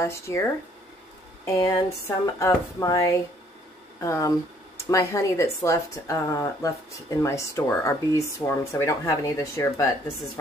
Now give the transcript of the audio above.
Last year, and some of my honey that's left in my store. Our bees swarmed, so we don't have any this year, but this is